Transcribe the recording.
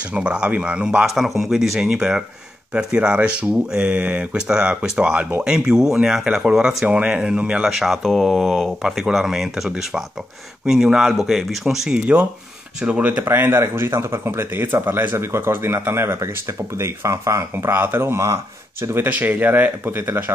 Sono bravi, ma non bastano comunque i disegni per tirare su questo albo, e in più neanche la colorazione non mi ha lasciato particolarmente soddisfatto. Quindi un albo che vi sconsiglio, se lo volete prendere così tanto per completezza, per leggervi qualcosa di Nathan Never, perché siete proprio dei fan fan, compratelo, ma se dovete scegliere potete lasciare.